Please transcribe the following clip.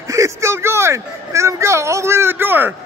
He's still going. Let him go all the way to the door.